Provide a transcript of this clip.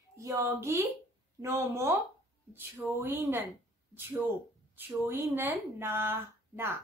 여기 너무 저희는 나나.